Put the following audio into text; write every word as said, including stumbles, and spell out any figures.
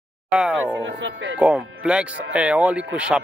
O Complexo Eólico Chapéu.